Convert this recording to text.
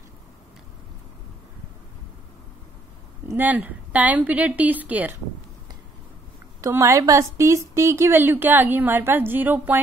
Then time period T square, तो हमारे पास T की वैल्यू क्या आ गई हमारे पास? 0.